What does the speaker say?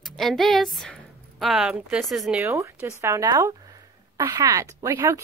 And this is new, just found out, a hat. Like, how